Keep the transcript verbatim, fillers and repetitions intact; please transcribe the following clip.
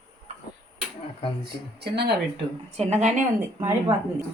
చిన్నగా పెట్టు. చిన్నగానే ఉంది, మాడిపోతుంది.